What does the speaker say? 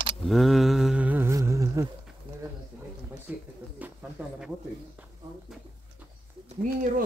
Наверное, летом бассейн, этот фонтан работает. Мини-роз.